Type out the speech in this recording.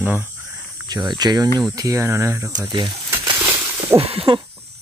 Nó trời chơi cho nhiều thia nó nè, đó có tiền.